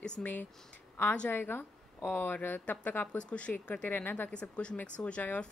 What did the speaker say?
इसमें आ जाएगा और तब तक आपको इसको शेक करते रहना है ताकि सब कुछ मिक्स हो जाए और।